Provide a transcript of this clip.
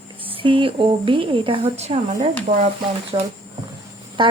COB এটা হচ্ছে আমাদের বরাব অঞ্চল।